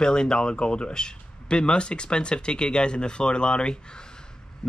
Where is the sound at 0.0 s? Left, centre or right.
Left.